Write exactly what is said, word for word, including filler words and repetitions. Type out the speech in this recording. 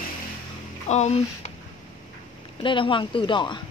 Um, đây là hoàng tử đỏ.